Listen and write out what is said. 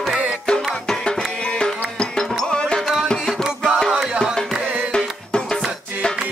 ویکھ منگ کے۔ خالی موڑدا نی گگا یار میری، توں سچے۔